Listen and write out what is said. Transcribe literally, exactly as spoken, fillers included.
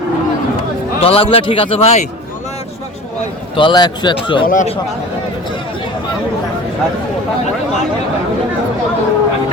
তলাগুলা ঠিক আছে ভাই? তলা একশো একশো।